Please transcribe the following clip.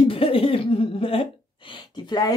Eben, ne? Die Fleisch.